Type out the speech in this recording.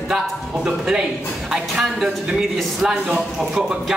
That of the play. I candor to the media slander of propaganda.